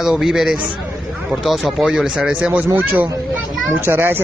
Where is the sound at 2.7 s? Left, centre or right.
Right.